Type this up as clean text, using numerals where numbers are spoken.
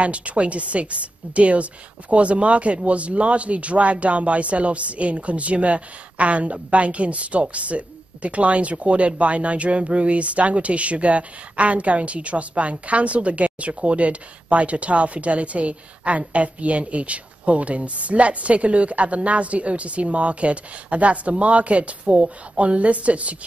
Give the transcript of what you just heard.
And 26 deals. Of course, the market was largely dragged down by sell-offs in consumer and banking stocks. Declines recorded by Nigerian Breweries, Dangote Sugar and Guaranty Trust Bank cancelled the gains recorded by Total, Fidelity and FBNH Holdings. Let's take a look at the NASD OTC market, and that's the market for unlisted securities.